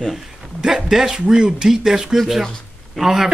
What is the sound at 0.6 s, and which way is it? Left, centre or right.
A man's voice, centre.